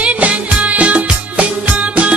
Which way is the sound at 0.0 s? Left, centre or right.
Right.